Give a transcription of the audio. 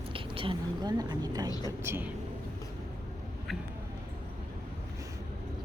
괜찮은 건 아니다 이거지.